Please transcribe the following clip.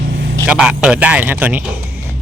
กระบะเปิดได้นะฮะตัวนี้